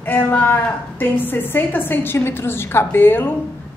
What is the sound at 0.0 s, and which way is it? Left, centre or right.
A woman's voice, left.